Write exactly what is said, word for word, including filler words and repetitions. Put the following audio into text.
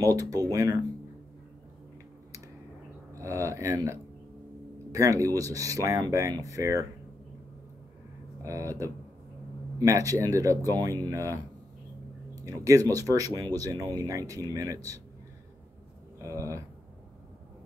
Multiple winner. Uh, and apparently it was a slam bang affair. Uh, the match ended up going, uh, you know, Gizmo's first win was in only nineteen minutes. Uh,